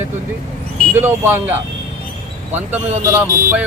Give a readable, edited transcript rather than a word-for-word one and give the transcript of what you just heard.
అవుతుంది. ఇందులో భాగంగా 1930.